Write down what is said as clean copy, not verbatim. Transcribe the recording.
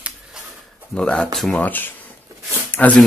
Not add too much. As you